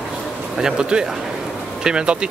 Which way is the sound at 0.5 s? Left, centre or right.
Centre.